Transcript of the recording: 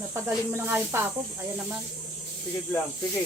Napagaling mo na nga yung pako. Ayan naman. Pikit lang, pikit.